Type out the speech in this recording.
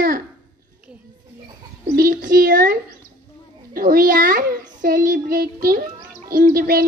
This year we are celebrating Independence.